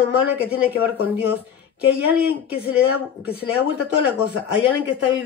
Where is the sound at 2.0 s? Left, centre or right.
Centre.